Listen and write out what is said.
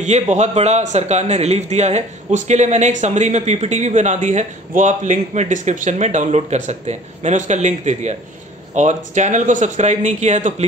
ये बहुत बड़ा सरकार ने रिलीफ दिया है। उसके लिए मैंने एक समरी में पीपीटी भी बना दी है, वो आप लिंक में डिस्क्रिप्शन में डाउनलोड कर सकते हैं, मैंने उसका लिंक दे दिया है। और चैनल को सब्सक्राइब नहीं किया है तो प्लीज़।